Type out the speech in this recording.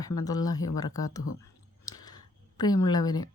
വറഹ്മത്തുള്ളാഹി വബറകാതുഹു. പ്രിയമുള്ളവരെ,